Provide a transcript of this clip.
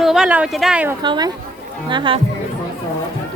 ดูว่าเราจะได้ของเขาไหม นะคะ